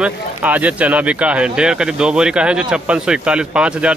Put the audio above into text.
आज ये चना बिका है। ढेर करीब 2 बोरी का है जो 5641 5000।